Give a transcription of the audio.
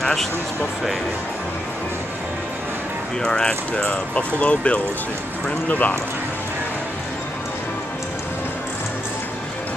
Ashley's Buffet. We are at Buffalo Bills in Primm, Nevada.